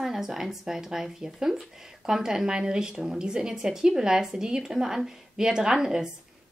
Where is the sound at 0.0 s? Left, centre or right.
Centre.